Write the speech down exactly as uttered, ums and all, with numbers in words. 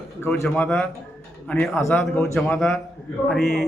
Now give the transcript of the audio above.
गौ जमादार आणि आझाद गौ जमादार आणि.